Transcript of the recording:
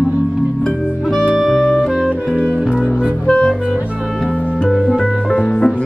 (no speech)